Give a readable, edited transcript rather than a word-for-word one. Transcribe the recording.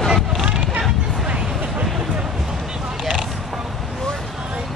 Yes.